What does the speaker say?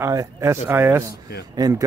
SIS, and